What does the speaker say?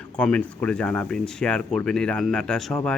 Comments করে জানাবেন, share করবেন এই রান্নাটা সবাই।